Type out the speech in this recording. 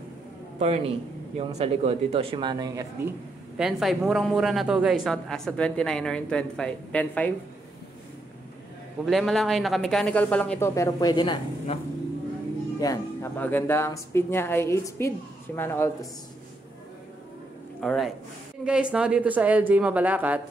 Tourney yung sa likod. Dito Shimano yung FD. 10.5, murang-mura na to guys, not as a 29er yung 25, 10.5. Problema lang ay naka-mechanical pa lang ito pero pwede na, no? Yan, napakaganda ang speed niya ay 8 speed, Shimano Altus. Alright. Guys, no, dito sa LJ Mabalacat,